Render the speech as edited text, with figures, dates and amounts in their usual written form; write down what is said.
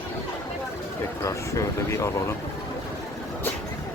Tekrar şöyle bir alalım.